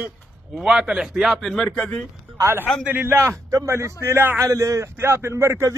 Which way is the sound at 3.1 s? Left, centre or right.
Right.